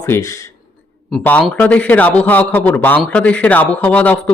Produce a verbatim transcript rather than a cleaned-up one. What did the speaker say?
Office. বাংলাদেশের আবহাওয়া খবর। বাংলাদেশের আবহাওয়া দপ্তর।